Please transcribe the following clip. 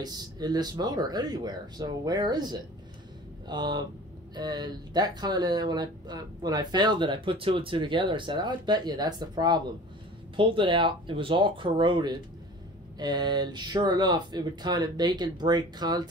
In this motor anywhere. So where is it? And that kind of, when I found it, I put two and two together. I said, I bet you that's the problem. Pulled it out. It was all corroded. And sure enough, it would kind of make and break contact.